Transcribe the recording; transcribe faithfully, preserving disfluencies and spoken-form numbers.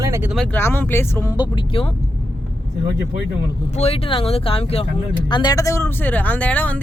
எனக்கு இந்த மாதிரி கிராமம் பிளேஸ் ரொம்ப பிடிக்கும். சரி, ஓகே, போயிட்டு உங்களுக்கு கூப்பிடுறேன். போயிட்டு நாங்கள் வந்து காமிக்கிறோம். கண்ணு தெரியும். அந்த இடத்த ஒரு நிமிஷம் இரு. அந்த இடம் வந்து.